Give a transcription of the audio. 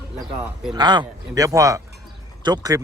แล้วก็เป็น อ้าวเดี๋ยวพอจบคลิป